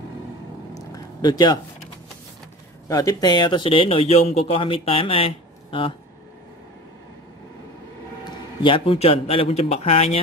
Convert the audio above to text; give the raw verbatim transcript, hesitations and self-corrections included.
Được chưa? Rồi tiếp theo tôi sẽ đến nội dung của câu hai mươi tám A. À. Giải phương trình, đây là phương trình bậc hai nha.